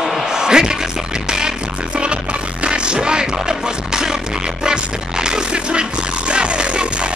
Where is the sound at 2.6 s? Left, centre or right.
Right.